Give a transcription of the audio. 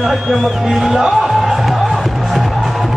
चमकीला।